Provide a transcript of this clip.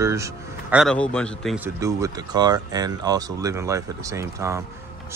I got a whole bunch of things to do with the car and also living life at the same time.